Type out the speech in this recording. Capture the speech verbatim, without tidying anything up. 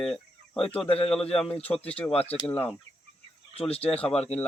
হয়তো দেখা গেল যে আমি ছত্রিশ টাকা বাচ্চা কিনলাম, চল্লিশ টাকা খাবার কিনলাম।